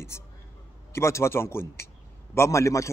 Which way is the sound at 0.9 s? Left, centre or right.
Left.